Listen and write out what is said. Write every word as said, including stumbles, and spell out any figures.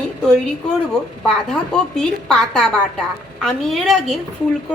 তৈরি করব বাঁধাকপির পাতা বাটা। আমি এর আগে ফুলকপি।